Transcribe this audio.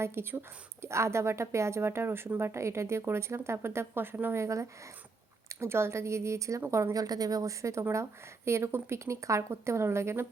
কিছু আদা বাটা, পেঁয়াজ বাটা, রসুন বাটা এটা দিয়ে করেছিলাম। তারপর দেখো কষানো হয়ে গেলে জলটা দিয়ে দিয়েছিলাম। গরম জলটা দেবে অবশ্যই তোমরাও। তো এরকম পিকনিক কার করতে ভালো লাগে না?